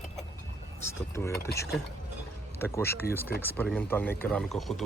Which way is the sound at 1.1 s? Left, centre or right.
Centre.